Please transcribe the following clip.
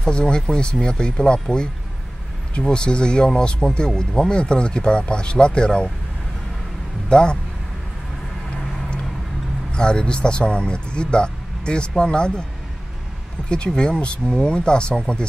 Fazer um reconhecimento aí pelo apoio de vocês aí ao nosso conteúdo. Vamos entrando aqui para a parte lateral da área de estacionamento e da esplanada, porque tivemos muita ação acontecendo.